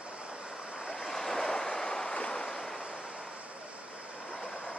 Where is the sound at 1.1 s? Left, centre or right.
Centre.